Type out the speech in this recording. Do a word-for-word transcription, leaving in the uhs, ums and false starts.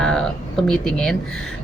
Tumitingin.